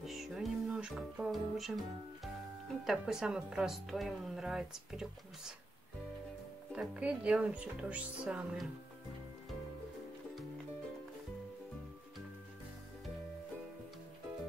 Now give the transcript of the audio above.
Еще немножко положим. Вот такой самый простой, ему нравится перекус. Так и делаем все то же самое.